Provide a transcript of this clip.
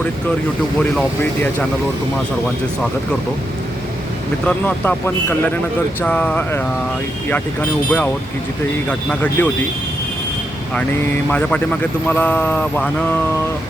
Kodithkar यूट्यूबवरील offbeat या चॅनलवर तुम्हा सर्वांचे स्वागत करतो. मित्रांनो, आता आपण कल्याणीनगरच्या या ठिकाणी उभे आहोत की जिथे ही घटना घडली होती आणि माझ्या पाठीमागे तुम्हाला वाहनं.